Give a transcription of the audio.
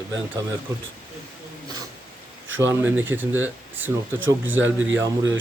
Ben Tamer Kurt. Şu an memleketimde Sinop'ta çok güzel bir yağmur yağışı.